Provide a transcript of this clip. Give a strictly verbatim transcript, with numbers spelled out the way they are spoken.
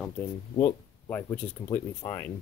Something, well, like, which is completely fine.